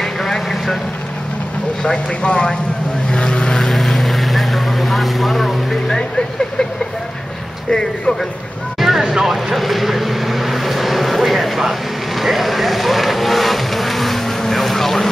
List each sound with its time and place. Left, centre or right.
0.0 s vehicle: centre
1.8 s speech: left
3.1 s vehicle: left
3.7 s vehicle: centre
7.7 s speech: centre
8.7 s a sound: centre
9.0 s speech: centre
12.2 s vehicle: centre